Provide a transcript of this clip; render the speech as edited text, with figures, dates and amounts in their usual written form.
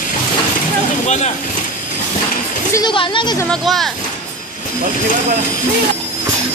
这怎么关呢？这关那个怎么关？关。